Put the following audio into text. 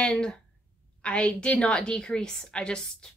And I did not decrease. I just